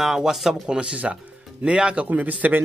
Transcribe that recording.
WhatsApp kɔnɔ sisan, n'i y'a kɛ komi i bɛ sɛbɛnni.